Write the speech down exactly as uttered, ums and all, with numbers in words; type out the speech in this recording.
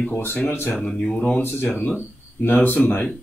കോശങ്ങൾ ചേർന്ന്, ന്യൂറോൺസ് ചേർന്ന് നെർവ്സ് ഉണ്ടായി.